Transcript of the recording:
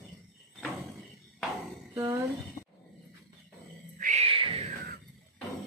तर.